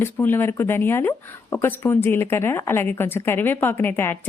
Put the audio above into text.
స్పూన్ల వరకు ధనియాలు, 1 స్పూన్ జీలకర్ర, అలాగే కొంచెం కరివేపాకునైతే యాడ్.